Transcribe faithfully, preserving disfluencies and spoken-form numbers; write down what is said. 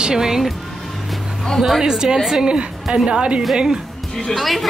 Chewing. Lily's dancing and not eating. I'm waiting for